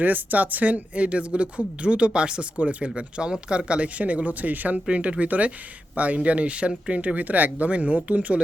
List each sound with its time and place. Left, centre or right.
0.0 s speech: right
4.9 s speech: right